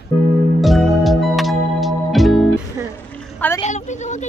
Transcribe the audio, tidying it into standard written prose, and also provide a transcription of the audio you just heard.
A ver, ya lo piso.